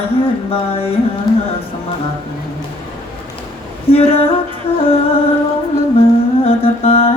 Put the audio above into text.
ยื่นใบ สมัคร ที่รักเธอหลงละเมอแต่ไป